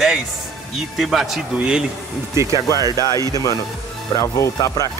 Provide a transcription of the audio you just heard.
10 e ter batido ele e ter que aguardar aí, né, mano, pra voltar pra